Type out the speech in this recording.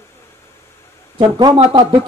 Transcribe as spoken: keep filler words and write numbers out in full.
जब गौ माता दुखी।